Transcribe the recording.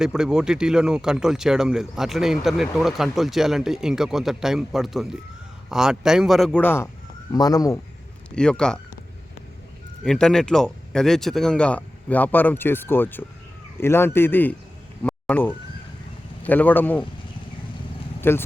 ఇప్పుడు ఓటీటీలను కంట్రోల్ చేయడం లేదు. అట్లనే ఇంటర్నెట్ కూడా కంట్రోల్ చేయాలంటే ఇంకా కొంత టైం పడుతుంది. ఆ టైం వరకు కూడా మనము ఈ యొక్క ఇంటర్నెట్లో యథేచ్ఛంగా వ్యాపారం చేసుకోవచ్చు. ఇలాంటిది మనకు తెలవడము తెలుసు.